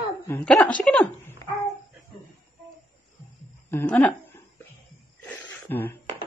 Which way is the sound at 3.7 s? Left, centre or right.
Centre.